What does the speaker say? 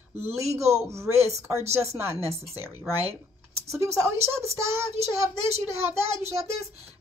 Legal risk are just not necessary, right? So people say, oh, you should have a staff, you should have this, you should have that, you should have this.